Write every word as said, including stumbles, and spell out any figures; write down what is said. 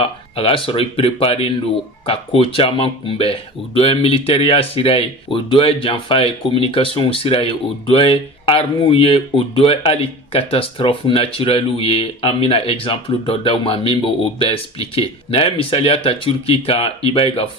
A k'a sɔrɔ i préparé don ka ko caman kunbɛn. O dɔ ye militaire sira ye, o dɔ ye janfa ye communication sira ye, o dɔ ye armes ye, o dɔ ye hali catastrophe naturelle ye. An bɛna exemple dɔ d'aw ma min b'o bɛɛ expliquer. N'a ye misaliya ta Turki kan, i b'a ye ka.